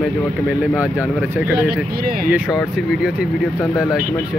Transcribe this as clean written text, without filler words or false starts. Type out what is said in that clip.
में जो कमेले में आज जानवर अच्छे खड़े थे। ये शॉर्ट सी वीडियो थी, वीडियो पसंद आए like comment share.